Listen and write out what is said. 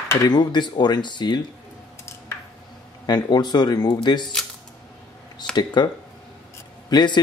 Remove this orange seal and also remove this sticker. Place it.